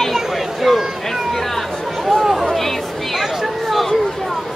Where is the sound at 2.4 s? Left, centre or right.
Centre.